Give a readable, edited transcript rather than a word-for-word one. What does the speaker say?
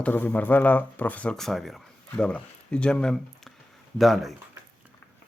Bohaterowie Marvela, profesor Xavier. Dobra, idziemy dalej.